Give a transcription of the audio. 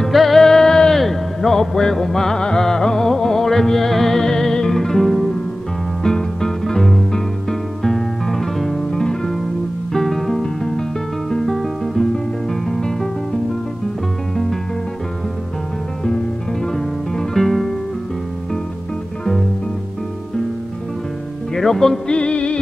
Que no puedo más, ole bien. Quiero contigo.